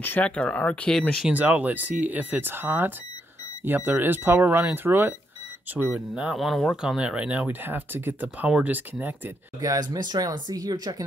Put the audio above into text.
Check our arcade machine's outlet, see if it's hot. Yep, there is power running through it, so we would not want to work on that right now. We'd have to get the power disconnected. Guys, Mr. Alan C here checking